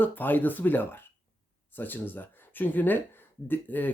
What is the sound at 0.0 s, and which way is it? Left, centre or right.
Speech, left.